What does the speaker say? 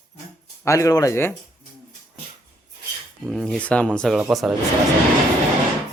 अलीकडे वडायचे. हे सामान सगळं पसारा बिसारा.